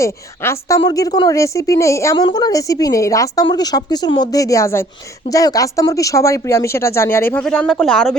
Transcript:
আস্তা মুরগির কোনো রেসিপি নেই, এমন কোনো রেসিপি নেই, আস্তা মুরগি সব কিছুর মধ্যেই দেওয়া যায়। যাই হোক, আস্তা মুরগি সবারই প্রিয়, আমি সেটা জানি। আর এভাবে রান্না করলে আরও।